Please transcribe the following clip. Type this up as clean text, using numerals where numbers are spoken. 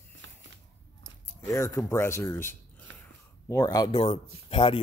Air compressors, more outdoor patio.